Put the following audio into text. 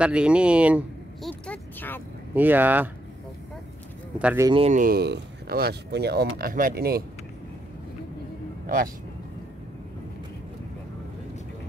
Ntar diinin. Itu cat. Iya. Ntar di ini nih. Awas punya Om Ahmad ini. Awas.